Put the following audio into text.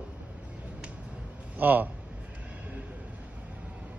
آه.